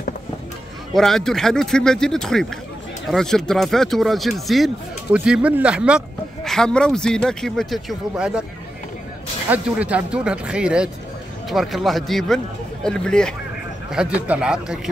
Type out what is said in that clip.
وراه عنده الحانوت في مدينة خريبكة، راجل ظرافات وراجل زين، وديما اللحمة حمراء وزينه كما تشوفوا معنا. حد ولاد عبدون هاد الخيرات تبارك الله ديما المليح. هذه الطلعة.